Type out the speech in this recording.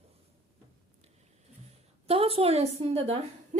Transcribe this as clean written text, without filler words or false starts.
Daha sonrasında da ne